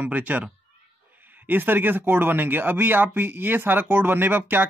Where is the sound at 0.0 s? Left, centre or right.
Right.